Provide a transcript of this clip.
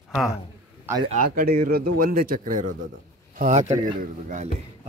ಆ ಕಡೆ ಇರೋದು ಒಂದೇ ಚಕ್ರ ಇರೋದು, ಅದು ಆ ಕಡೆ ಇರೋದು ಗಾಲಿ.